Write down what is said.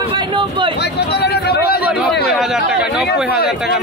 90,000 টাকা, 90,000 টাকা।